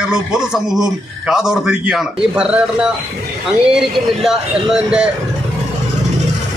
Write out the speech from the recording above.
കേരളവും പൊതുസമൂഹവും കാതോർത്തിരിക്കുകയാണ്. ഈ ഭരണഘടന അംഗീകരിക്കുന്നില്ല എന്നതിന്റെ.